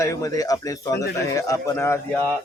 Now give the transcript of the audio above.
मध्ये आपले स्वागत आहे. आपण आज या